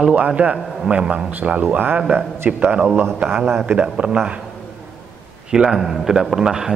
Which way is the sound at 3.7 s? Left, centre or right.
Right.